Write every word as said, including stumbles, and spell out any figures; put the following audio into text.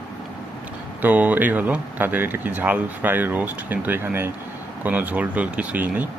তো এই হলো তাদের, এটা কি ঝাল ফ্রাই রোস্ট, কিন্তু এখানে কোনো ঝোল টোল কিছুই নেই।